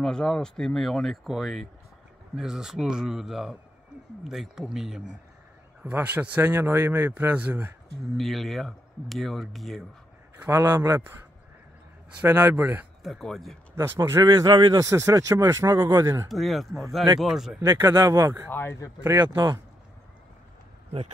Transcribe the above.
Nažalost, ima i onih koji ne zaslužuju da ih pominjemo. Vaše cenjeno ime i prezime? Milija Georgijev. Hvala vam lepo. Sve najbolje. Takođe. Da smo živi i zdravi, da se srećemo još mnogo godina. Prijatno, daj Bože. Neka da Bog. Ajde, prijatno. Neka.